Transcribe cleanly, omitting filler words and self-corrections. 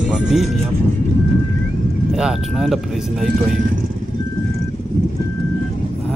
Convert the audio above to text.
Mbili hapo. Ya, tunaenda place inaitwa hivyo.